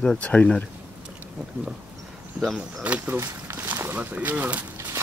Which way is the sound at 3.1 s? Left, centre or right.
Right.